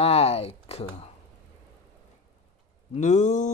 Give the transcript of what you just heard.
Like. No.